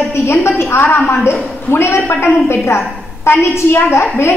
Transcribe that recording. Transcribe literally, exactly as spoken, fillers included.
எண்பத்தி ஆறாம் ஆண்டு முனைவர் பட்டமும் பெற்றார். தன்னிச்சையாக.